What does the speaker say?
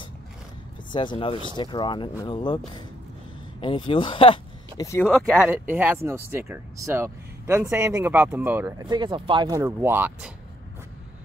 It says another sticker on it. I'm gonna look, and if you look at it, it has no sticker. So it doesn't say anything about the motor. I think it's a 500 watt.